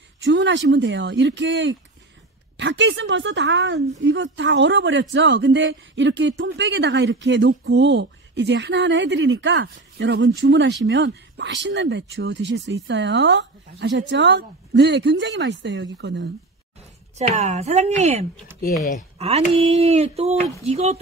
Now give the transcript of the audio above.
주문하시면 돼요. 이렇게 밖에 있으면 벌써 다 이거 다 얼어버렸죠. 근데 이렇게 통백에다가 이렇게 놓고 이제 하나하나 해드리니까 여러분 주문하시면 맛있는 배추 드실 수 있어요. 아셨죠? 네, 굉장히 맛있어요, 여기 거는. 자, 사장님. 예. 아니, 또 이거.